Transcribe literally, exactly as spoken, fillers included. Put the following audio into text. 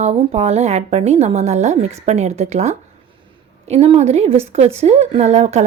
மாவும் பாலும் ஆட் பண்ணி நம்ம நல்லா மிக்ஸ் பண்ணி எடுத்துக்கலாம். இந்த மாதிரி விஸ்க் வச்சு நல்லா கல.